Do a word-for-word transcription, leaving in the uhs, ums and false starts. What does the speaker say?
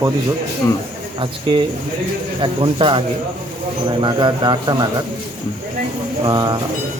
অভিযোগ, আজকে এক ঘন্টা আগে, মানে নাগাদ আটটা নাগাদ আহ,